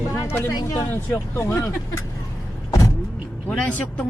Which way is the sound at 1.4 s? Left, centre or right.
Left.